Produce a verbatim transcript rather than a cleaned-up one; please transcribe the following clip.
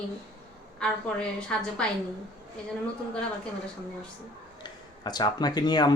আর পরে সাহায্য পাইনি, এই জন্য নতুন করে আবার ক্যামেরার সামনে আসছি। আচ্ছা, আপনাকে নিয়ে।